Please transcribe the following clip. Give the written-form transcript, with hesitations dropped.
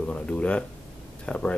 We're going to do that. Tap right.